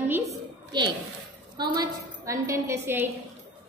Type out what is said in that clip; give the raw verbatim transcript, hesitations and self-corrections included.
Means eight. How much? one ten plus eight.